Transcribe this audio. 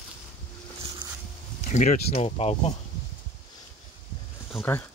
Берете снова палку. Ну-ка.